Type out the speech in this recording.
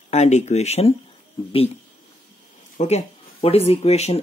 and equation B. Okay, what is equation